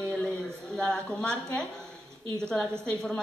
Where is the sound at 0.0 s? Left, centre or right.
Centre.